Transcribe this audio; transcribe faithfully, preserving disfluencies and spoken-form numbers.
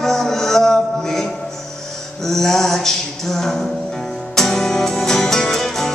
Love me like she done.